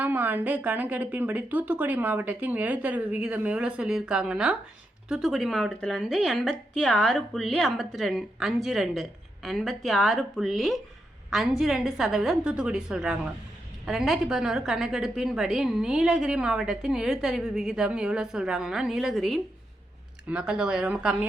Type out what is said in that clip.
ஆண்டு கணக்கெடுப்பின்படி தூத்துக்குடி மாவட்டத்தின் எழுத்தறிவு விகிதம் எவ்வளோ சொல்லியிருக்காங்கன்னா, தூத்துக்குடி மாவட்டத்தில் வந்து 86.52, 86.52% தூத்துக்குடி சொல்கிறாங்க. 2011 கணக்கெடுப்பின்படி நீலகிரி மாவட்டத்தின் எழுத்தறிவு விகிதம் எவ்வளோ சொல்கிறாங்கன்னா, நீலகிரி மக்கள் தொகை ரொம்ப கம்மியாக.